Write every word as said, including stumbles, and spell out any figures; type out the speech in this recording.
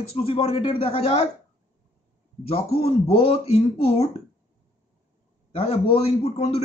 Exclusive or গেটের দেখা যাক। যখন বোথ ইনপুট, দেখা যাক বোথ ইনপুট কোন দুটো।